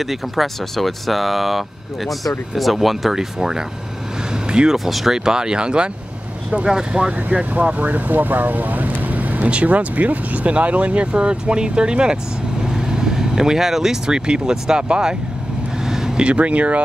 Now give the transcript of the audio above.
The compressor, so it's 134. It's a 134 now. Beautiful straight body, huh, Glenn? Still got a Quadrajet carburetor, 4-barrel on it. And she runs beautiful. She's been idling here for 20, 30 minutes. And we had at least 3 people that stopped by. Did you bring your